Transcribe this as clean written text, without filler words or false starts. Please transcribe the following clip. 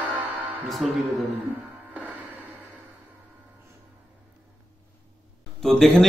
Missile দিয়ে। তো দেখে।